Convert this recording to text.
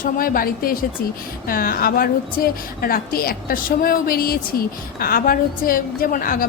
সময় বাড়িতে এসেছি, আবার হচ্ছে রাত্রি 1টার সময়ও বেরিয়েছি। আবার হচ্ছে যেমন।